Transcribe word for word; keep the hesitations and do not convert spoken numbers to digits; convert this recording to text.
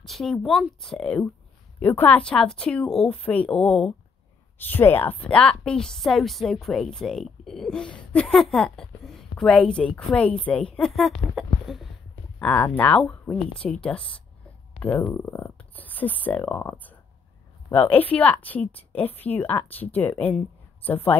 Actually want to, you can actually have two or three or three. That'd be so, so crazy. Crazy, crazy. And now we need to just go up. This is so hard. Well, if you actually, if you actually do it in survival.